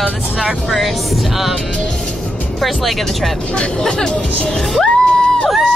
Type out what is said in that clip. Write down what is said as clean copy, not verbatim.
This is our first leg of the trip. Woo!